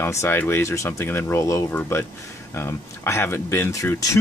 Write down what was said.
Sideways or something and then roll over, but I haven't been through too